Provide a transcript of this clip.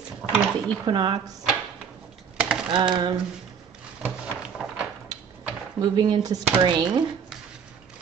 We have the equinox. Moving into spring.